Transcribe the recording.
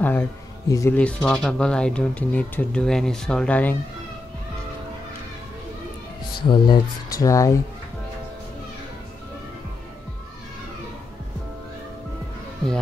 Are easily swappable. I don't need to do any soldering. So let's try. Yeah,